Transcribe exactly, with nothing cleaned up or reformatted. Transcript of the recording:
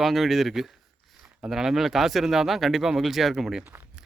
வாங்க வேண்டியது இருக்குது. அந்த நிலமையில காசு இருந்தால் தான் கண்டிப்பாக மகிழ்ச்சியாக இருக்க முடியும்.